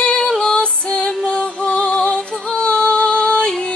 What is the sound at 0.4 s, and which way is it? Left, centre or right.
Music, left.